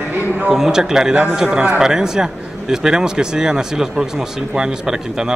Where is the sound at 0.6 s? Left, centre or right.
Centre.